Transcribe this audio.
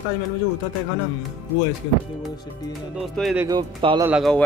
ताजमहल में जो होता था खाना वो है इसके अंदर, वो सीढ़ी। तो दोस्तों ये देखो ताला लगा हुआ।